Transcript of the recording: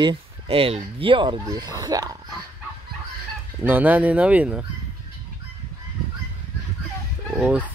El Jordi. Ja. No, Nani no vino. Oh,